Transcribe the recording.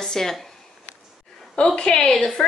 That's it. Okay, the first